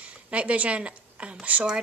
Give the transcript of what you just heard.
Night vision sword.